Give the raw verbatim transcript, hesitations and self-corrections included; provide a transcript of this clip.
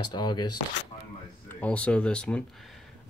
August. Also this one.